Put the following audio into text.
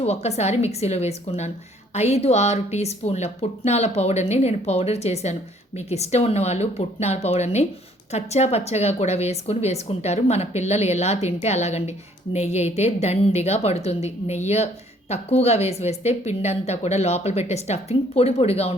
ఒక్కసారి మిక్సీలో వేసుకున్నాను. 5-6 టీ స్పూన్ల పుట్నాల పౌడర్ని నేను పౌడర్ చేశాను. మీకు ఇష్టం ఉన్న వాళ్ళు పుట్నాల పౌడర్ని కచ్చా పచ్చగా కూడా వేసుకుంటారు. మన పిల్లలు ఎలా తింటే అలాగండి. నెయ్యి అయితే దండిగా పడుతుంది. నెయ్యి తక్కువగా వేసి వేస్తే పిండి అంతా కూడా లోపల పెట్టే స్టఫింగ్ పొడి పొడిగా.